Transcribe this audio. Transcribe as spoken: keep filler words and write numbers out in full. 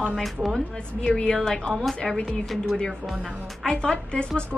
On my phone. Let's be real, like almost everything you can do with your phone now. I thought this was going